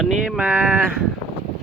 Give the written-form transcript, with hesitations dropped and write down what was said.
วันนี้มา